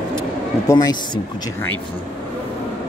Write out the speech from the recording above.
Vou pôr mais 5 de raiva.